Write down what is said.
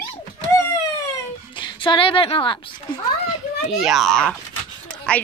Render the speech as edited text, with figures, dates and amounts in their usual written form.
Sorry about my lips. Yeah. I